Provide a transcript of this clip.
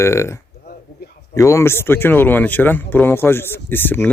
Yoğun bir sitokin hormonu içeren Promokaj isimli.